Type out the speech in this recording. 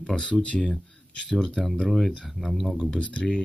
По сути, четвертый Android намного быстрее.